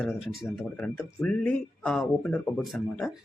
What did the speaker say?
కదా ఫ్రెండ్స్, ఇదంతా కూడా ఇక్కడ అంతా fully open door cupboards అనమాట.